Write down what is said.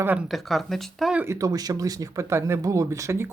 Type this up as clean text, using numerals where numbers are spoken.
Перевернутих карт не читаю, і тому, щоб лишніх питань не було більше ніколи.